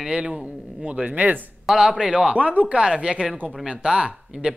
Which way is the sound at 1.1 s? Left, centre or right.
Right.